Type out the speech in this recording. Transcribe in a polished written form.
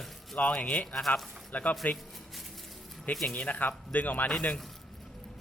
ลองอย่างนี้นะครับ แล้วก็พลิก พลิกอย่างนี้นะครับ ดึงออกมานิดนึง